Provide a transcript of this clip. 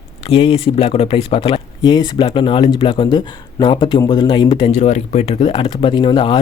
AAC பிளாக்கோட price பார்த்தலாம். AAC பிளாக்கில் 4 inch black வந்து 49லேருந்து 55 ரூபா வரைக்கும் போயிட்டு இருக்குது. அடுத்து பார்த்தீங்கன்னா வந்து 6.